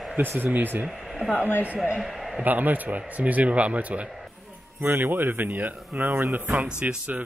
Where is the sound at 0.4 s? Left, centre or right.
Right.